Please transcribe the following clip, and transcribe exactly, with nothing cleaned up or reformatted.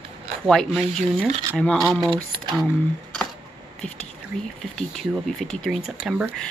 Quite my junior. I'm almost um, fifty-three, fifty-two. I'll be fifty-three in September.